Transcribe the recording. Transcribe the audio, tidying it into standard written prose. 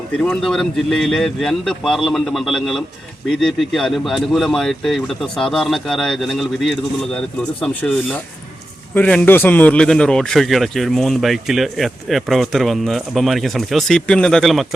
തിരുവനന്തപുരം ജില്ലയിലെ 2 പാർലമെന്റ് മണ്ഡലങ്ങളും BJPക്ക് അനുകൂലമായിട്ട് ഇവിടുത്തെ സാധാരണക്കാരായ ജനങ്ങൾ വിധിയെഴുതുന്നുള്ള കാര്യത്തിൽ ഒരു സംശയവുമില്ല. ഒരു 2 ദിവസം മുരളീധരന്റെ റോഡ് ഷോയ്ക്ക് ഇടയ്ക്ക് ഒരു 3 ബൈക്കിൽ പ്രവർത്തകർ വന്ന് അപമാനിക്കാൻ ശ്രമിച്ചു. അത് CPM നേതാക്കളെ.